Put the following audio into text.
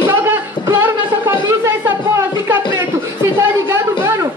Joga cloro na sua camisa, essa porra fica preto. Cê tá ligado, mano?